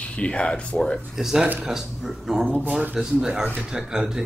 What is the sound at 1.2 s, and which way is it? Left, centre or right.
Speech, centre.